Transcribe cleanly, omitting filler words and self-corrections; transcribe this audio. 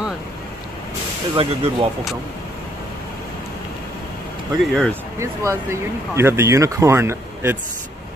It's like a good waffle cone. Look at yours. This was the unicorn. You have the unicorn. It's